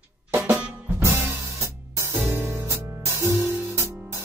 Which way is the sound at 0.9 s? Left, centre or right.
Right.